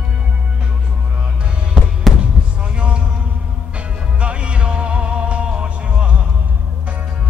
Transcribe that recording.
夜空にそよぐ街路樹は。